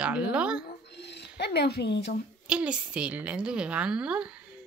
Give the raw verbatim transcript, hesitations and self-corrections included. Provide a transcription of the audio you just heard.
Giallo. E abbiamo finito. E le stelle dove vanno?